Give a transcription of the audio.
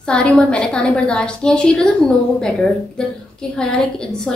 सारी उम्र मैंने ताने बर्दाश्त किए हैं। She doesn't know better कि हया ने, सॉरी।